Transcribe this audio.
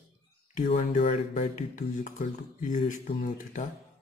T1 divided by T2 is equal to e raised to mu theta.